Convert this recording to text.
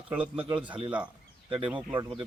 कळत नकळत झालेला त्या डेमो प्लॉटमध्ये.